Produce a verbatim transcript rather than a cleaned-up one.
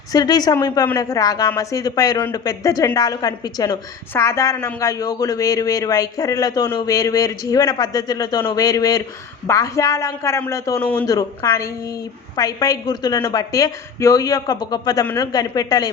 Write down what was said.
షిరిడీ సమీపమునకు రాగా మసీదుపై రెండు పెద్ద జెండాలు కనిపించెను. సాధారణంగా యోగులు వేరు వేరు వైఖరులతోనూ, వేరు వేరు జీవన పద్ధతులతోనూ, వేరు వేరు బాహ్యాలంకారములతోనూ ఉందురు. కాని ఈ పైపై గుర్తులను బట్టి యోగి యొక్క గొప్పదనమును కనిపెట్టలేము.